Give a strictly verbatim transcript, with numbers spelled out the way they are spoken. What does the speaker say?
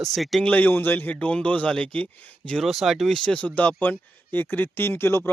सेटिंगला येऊन जाईल. हे दोन डोस झाले की झिरो साठ वीसचे सुद्धा आपण एकरी तीन किलो.